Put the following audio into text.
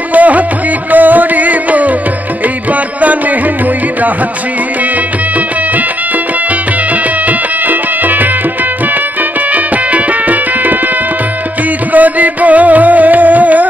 কি করিব এই বার্তা নে মুই রাজি। কি করিব?